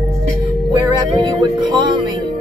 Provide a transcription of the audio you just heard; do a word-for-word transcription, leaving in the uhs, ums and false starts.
Wherever you would call me.